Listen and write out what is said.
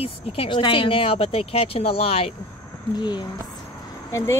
You can't really see now, but they catch in the light. Yes. And then.